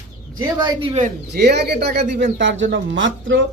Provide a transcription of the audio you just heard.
যে ভাই নিবেন, যে আগে টাকা দিবেন তার জন্য মাত্র।